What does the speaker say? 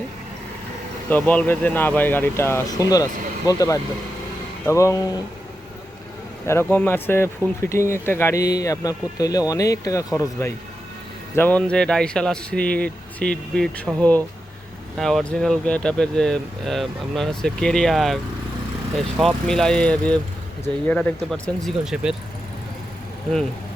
তো বলবে যে না ভাই গাড়িটা সুন্দর আছে, বলতে বাধ্য। এবং এরকম আছে ফুল ফিটিং একটা গাড়ি আপনার করতে হইলে অনেক টাকা খরচ ভাই। যেমন যে ডাইশালা seat seat bit সহ অরিজিনাল গেটআপের যে আপনার হচ্ছে কেরিয়ার সব মিলাইয়ে যে ইয়েটা দেখতে পাচ্ছেন চিকন শেপের।